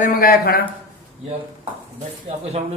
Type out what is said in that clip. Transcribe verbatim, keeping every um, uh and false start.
मंगाया खाना? यार बैठ के आपके सामने।